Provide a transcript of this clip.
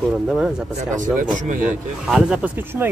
Ko'rindi, mana zapaskamiz ham bor. Tushmagan aka. Hali zapaska tushmagan.